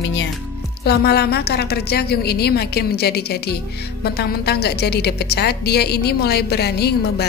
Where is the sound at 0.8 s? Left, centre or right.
Left.